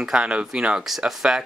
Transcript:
Kind of, you know, effect.